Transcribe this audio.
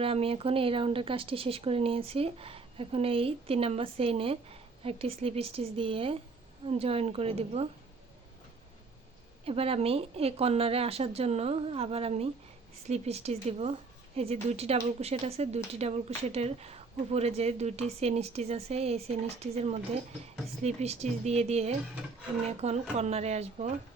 আমি এখন এই রাউন্ডের কাজটি শেষ করে নিয়েছি। এখন এই 3 নাম্বার চেইনে একটি স্লিপ স্টিচ দিয়ে জয়েন করে দিব। এবার আমি এই কর্নারে আসার জন্য আবার আমি স্লিপ স্টিচ দিব। এই যে দুইটি ডাবল ক্রোশেট আছে, দুইটি ডাবল ক্রোশেটের উপরে যে দুইটি চেন স্টিচ আছে, এই চেন স্টিচের মধ্যে স্লিপ স্টিচ দিয়ে দিয়ে আমি এখন কর্নারে আসব।